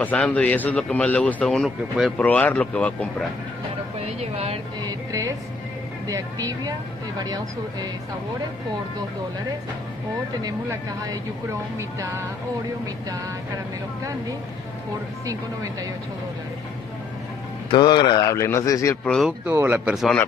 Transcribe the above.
Pasando y eso es lo que más le gusta a uno, que puede probar lo que va a comprar. Claro, puede llevar tres de Activia, de variados sabores por $2, o tenemos la caja de Yucron, mitad Oreo, mitad caramelo candy, por $5.98. Todo agradable, no sé si el producto o la persona.